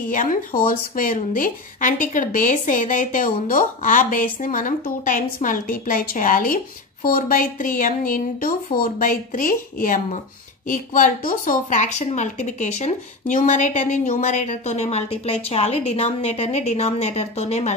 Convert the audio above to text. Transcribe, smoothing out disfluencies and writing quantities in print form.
M whole square ఉంది. అంటే ఇక్కడ బేస్ ఏదైతే ఉందో ఆ బేస్ని మనం 2 టైమ్స్ మల్టిప్లై చేయాలి. 4/3 m into 4/3 m equal to, so fraction multiplication, న్యూమరేటర్ని న్యూమరేటర్తోనే multiply చేయాలి, డినామినేటర్ని డినామినేటర్తోనే.